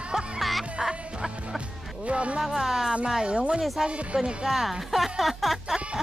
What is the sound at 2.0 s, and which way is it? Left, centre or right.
Speech, right.